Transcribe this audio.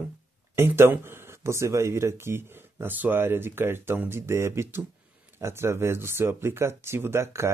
Então, você vai vir aqui na sua área de cartão de débito, através do seu aplicativo da Caixa.